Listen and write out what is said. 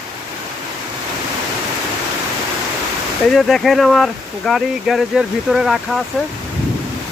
এই যে দেখেন আমার গাড়ি গ্যারেজের ভিতরে রাখা আছে।